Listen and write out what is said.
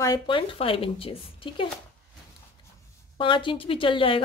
5.5 inches, ठीक है, 5 inch भी चल जाएगा।